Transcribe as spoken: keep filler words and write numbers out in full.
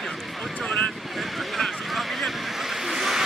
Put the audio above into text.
Ocho horas. Sin familia.